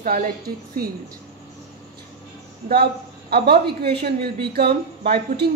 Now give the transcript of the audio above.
The electric field. The above equation will become, by putting